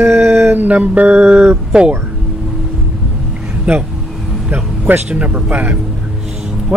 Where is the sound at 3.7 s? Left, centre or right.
Right.